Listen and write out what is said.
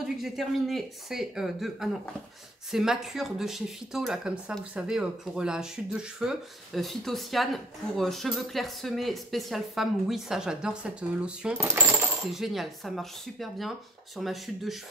Produit que j'ai terminé, c'est ah non, c'est ma cure de chez Phyto, là, comme ça, vous savez, pour la chute de cheveux. Phytocyane pour cheveux clairsemés spécial femme. Oui, ça, j'adore cette lotion. C'est génial, ça marche super bien sur ma chute de cheveux.